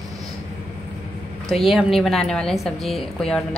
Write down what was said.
तो ये हम नहीं बनाने वाले हैं सब्जी, कोई और बना।